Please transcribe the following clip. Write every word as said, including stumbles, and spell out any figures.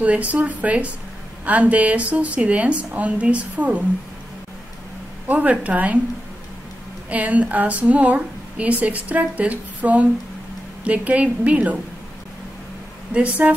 To the surface and the subsidence on this forum. Over time, and as more is extracted from the cave below, the